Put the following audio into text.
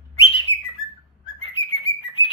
(no speech)